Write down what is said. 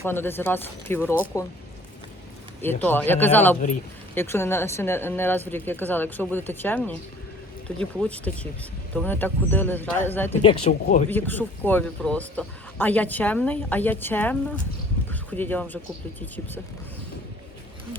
Певно, десь раз в півроку. І то, я Якщо ще не казала, раз в рік. Якщо ще не раз в рік, я казала, якщо будете чемні, тоді получите чіпси. То вони так ходили, знаєте, Як шовкові. Як шовкові просто. А я чемний, а я чемна. Ходіть, я вам вже куплю ті чіпси.